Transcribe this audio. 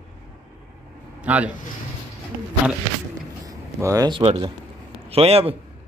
आ जा। अरे बस बैठ जा, सोए अब।